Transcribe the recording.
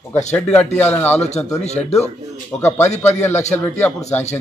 ఒక షెడ్ కట్టియాలనే ఆలోచనతో షెడ్ ఒక 10-15 లక్షలు పెట్టి అప్పుడు శాంక్షన్.